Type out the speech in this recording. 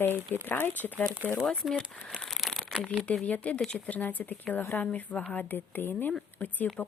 Baby Dry, четвертий розмір, від 9 до 14 кг вага дитини. У цій